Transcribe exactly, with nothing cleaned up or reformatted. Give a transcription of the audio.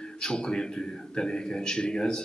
Sokrétű tevékenység ez.